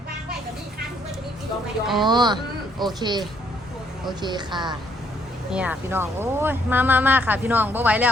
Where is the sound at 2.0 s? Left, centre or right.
Centre.